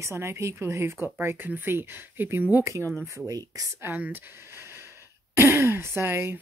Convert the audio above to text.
I know people who've got broken feet who've been walking on them for weeks, and so.